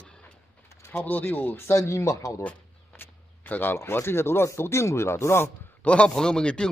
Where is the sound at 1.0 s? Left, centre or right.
Left.